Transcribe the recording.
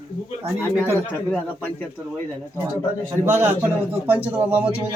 आणि आम्ही आता थकलो, आता 75 वय झालं. आणि बघा, आपण 75 मामाचं वय.